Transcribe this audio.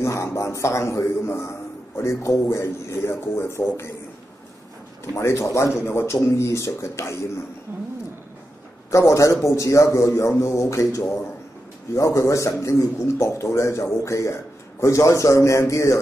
要行辦翻去噶嘛，嗰啲高嘅儀器啊，高嘅科技，同埋你台灣仲有個中醫術嘅底啊嘛。今日我睇到報紙啦，佢個樣都 OK 咗。如果佢嗰神經血管駁到咧就 OK 嘅，佢再上靚啲就。